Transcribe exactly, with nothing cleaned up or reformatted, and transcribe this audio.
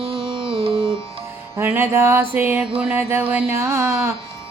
ಹಣದಾಸೆಯ ಗುಣದವನ.